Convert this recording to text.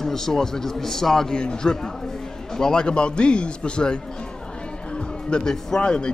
The sauce and just be soggy and drippy. What I like about these, per se, that they fry and they